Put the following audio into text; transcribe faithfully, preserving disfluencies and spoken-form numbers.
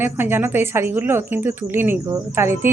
অনেকক্ষণ জানো তো এই শাড়িগুলো কিন্তু তুলিনি গো, তার এতেই।